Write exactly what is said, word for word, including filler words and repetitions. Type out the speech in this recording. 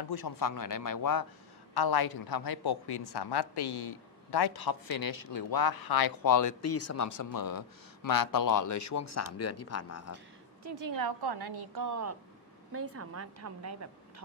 านผู้ชมฟังหน่อยได้ไหมว่า อะไรถึงทำให้โปรควีนสามารถตีได้ top finish หรือว่า high quality สม่ำเสมอมาตลอดเลยช่วง สาม เดือนที่ผ่านมาครับ จริง ๆ แล้วก่อนหน้านี้ก็ไม่สามารถทำได้แบบ